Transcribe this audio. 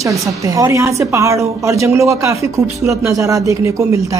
चढ़ सकते हैं और यहाँ से पहाड़ों और जंगलों का काफी खूबसूरत नजारा देखने को मिलता है।